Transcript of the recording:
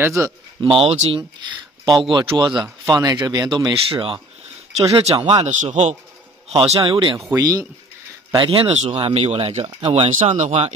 子、毛巾，包括桌子放在这边都没事啊。就是讲话的时候好像有点回音，白天的时候还没有来着，那晚上的话。